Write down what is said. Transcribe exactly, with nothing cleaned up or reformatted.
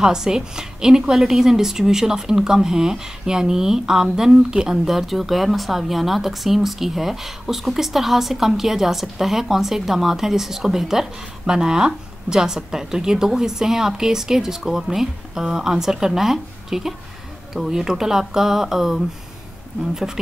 से inequalities in distribution of income है, यानी आमदन के अंदर जो गैर मसावियाना तकसीम उसकी है, उसको किस तरह से कम किया जा सकता है, कौन से इकदाम हैं जिससे इसको बेहतर बनाया जा सकता है। तो ये दो हिस्से हैं आपके इसके जिसको अपने आंसर करना है, ठीक है। तो ये टोटल आपका फिफ्टी।